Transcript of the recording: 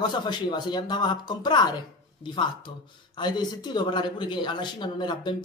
Cosa faceva? Se li andava a comprare, di fatto. Avete sentito parlare pure che alla Cina non era ben